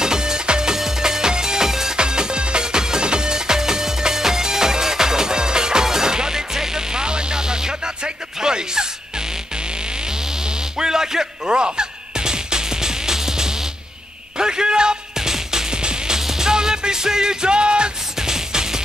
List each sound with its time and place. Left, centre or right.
0.0 s music: centre
10.8 s music: centre